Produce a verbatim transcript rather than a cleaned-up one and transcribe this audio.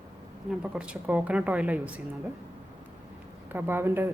ഞാനിപ്പോൾ കുറച്ച് കോക്കനട്ട് ഓയിലാണ് യൂസ് ചെയ്യുന്നത്. കബാബിന്റെ.